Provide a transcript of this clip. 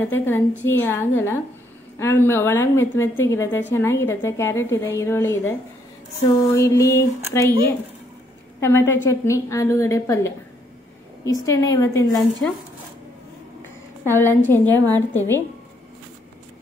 Crunchy ಆಗಲ್ಲ, ಒಳಗೆ ಮೆತ್ತ ಮೆತ್ತಗಿರುತ್ತೆ, ಚೆನ್ನಾಗಿರುತ್ತೆ. ಕ್ಯಾರೆಟ್ ಇದೆ, ಈರುಳ್ಳಿ ಇದೆ. ಸೊ ಇಲ್ಲಿ ಫ್ರೈ, ಟೊಮೆಟೊ ಚಟ್ನಿ, ಆಲೂಗಡ್ಡೆ ಪಲ್ಯ. ಇಷ್ಟೇ ಇವತ್ತಿನ ಲಂಚು. ನಾವು ಲಂಚ್ ಎಂಜಾಯ್ ಮಾಡ್ತೀವಿ.